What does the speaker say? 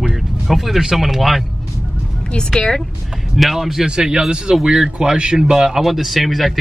Weird. Hopefully there's someone in line. You scared? No, I'm just gonna say, yo, this is a weird question, but I want the same exact thing.